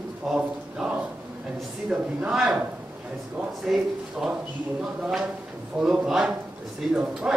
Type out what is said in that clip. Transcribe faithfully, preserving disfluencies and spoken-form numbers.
of doubt and the seed of denial. As God said, God, you will not die, and followed by the seed of Christ.